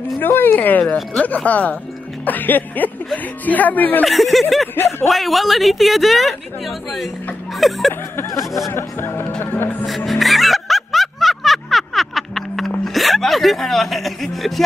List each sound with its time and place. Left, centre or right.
0.2 s speech: left
4.0 s a woman's voice: centre
8.7 s speech: left
9.8 s music: centre
12.8 s a sound: centre